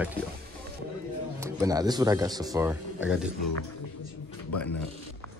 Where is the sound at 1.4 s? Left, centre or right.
Centre.